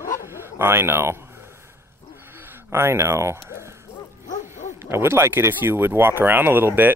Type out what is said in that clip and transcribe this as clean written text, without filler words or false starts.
I know. I know. I would like it if you would walk around a little bit.